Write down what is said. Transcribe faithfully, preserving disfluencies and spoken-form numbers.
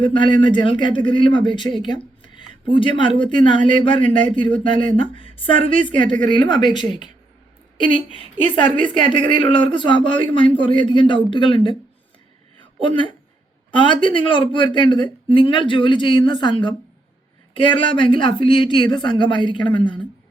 ഇരുപത്തിനാല് എന്ന ജനറൽ കാറ്റഗറിയിലും അപേക്ഷ അയക്കാം. പൂജ്യം അറുപത്തി നാല് ബാർ രണ്ടായിരത്തി ഇരുപത്തിനാല് എന്ന സർവീസ് കാറ്റഗറിയിലും അപേക്ഷ അയക്കാം. ഇനി ഈ സർവീസ് കാറ്റഗറിയിലുള്ളവർക്ക് സ്വാഭാവികമായും കുറേയധികം ഡൗട്ടുകളുണ്ട്. ഒന്ന്, ആദ്യം നിങ്ങൾ ഉറപ്പുവരുത്തേണ്ടത് നിങ്ങൾ ജോലി ചെയ്യുന്ന സംഘം കേരള ബാങ്കിൽ അഫിലിയേറ്റ് ചെയ്ത സംഘമായിരിക്കണമെന്നാണ്.